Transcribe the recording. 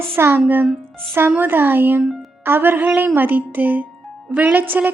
அரசாங்கம், சமுதாயம் அவர்களை மதித்து விளைச்சல.